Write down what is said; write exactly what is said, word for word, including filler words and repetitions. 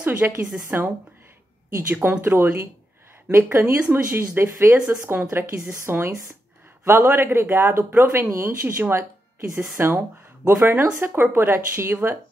De aquisição e de controle, mecanismos de defesas contra aquisições, valor agregado proveniente de uma aquisição, governança corporativa.